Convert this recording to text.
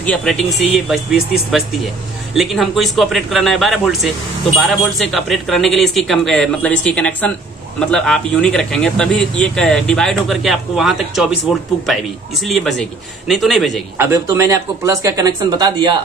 की ऑपरेटिंग से ये 20-30 बजती है, लेकिन हमको इसको ऑपरेट कराना है 12 वोल्ट से। तो 12 वोल्ट से ऑपरेट कराने के लिए इसकी मतलब इसकी कनेक्शन मतलब आप यूनिक रखेंगे तभी ये डिवाइड होकर के आपको वहां तक 24 वोल्ट पुग पाएगी, इसलिए बजेगी, नहीं तो नहीं बजेगी। अब तो मैंने आपको प्लस का कनेक्शन बता दिया।